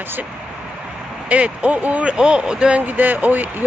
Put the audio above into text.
Evet, o döngüde o.